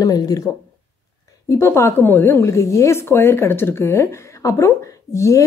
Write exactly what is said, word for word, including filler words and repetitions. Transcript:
நம்ம எழுதியிருக்கோம். இப்போ பார்க்கும்போது உங்களுக்கு ஏ ஸ்கொயர் கிடச்சிருக்கு, அப்புறம் ஏ.